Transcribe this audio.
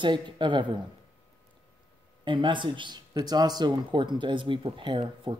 Sake of everyone. A message that's also important as we prepare for